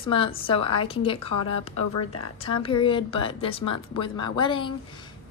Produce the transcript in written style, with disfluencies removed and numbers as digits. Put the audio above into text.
Months so I can get caught up over that time period. But this month with my wedding